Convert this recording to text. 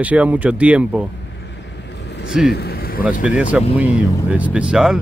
Lleva mucho tiempo. Sí, una experiencia muy especial.